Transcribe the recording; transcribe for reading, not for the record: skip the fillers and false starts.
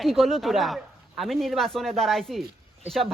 কি করলু তোরা? আমি নির্বাচনে দাঁড়াইছি, এসব।